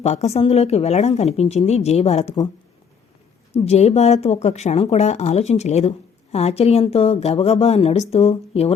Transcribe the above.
పక్క సందులోకి వెళ్లడం కనిపించింది జయభారత్కు. జయభారత్ ఒక్క క్షణం కూడా ఆలోచించలేదు. ఆశ్చర్యంతో గబగబా నడుస్తూ.